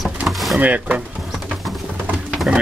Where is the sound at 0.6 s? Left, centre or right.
Right.